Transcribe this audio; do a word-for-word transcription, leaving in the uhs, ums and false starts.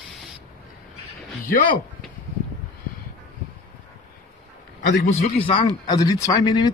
Yo! Also ich muss wirklich sagen, also die zwei Millimeter.